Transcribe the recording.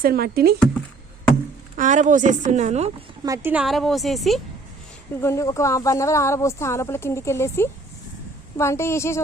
మట్టిని ఆరబోసేస్తున్నాను. మట్టిని ఆరబోసేసి ఒక 1 అవర్ ఆరబోస్తే ఆ లోపల కిందికి వెళ్ళేసి వంట చేసేసి.